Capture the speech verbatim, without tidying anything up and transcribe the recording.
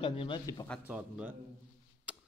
Не ма, типа қатты соғатын ба?